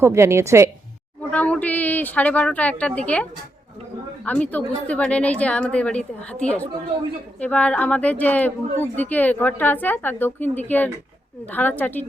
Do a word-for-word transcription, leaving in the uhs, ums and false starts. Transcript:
ক্ষোভ জানিয়েছে। মোটামুটি সাড়ে বারোটা একটার দিকে। আমি তো বুঝতে পারি নাই যে আমাদের বাড়িতে হাতি আসবে। এবার আমাদের যে পূব দিকে ঘরটা আছে, তার দক্ষিণ দিকের ধারা চাটি।